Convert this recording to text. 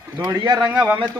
ढोड़िया रंगब हमें तू।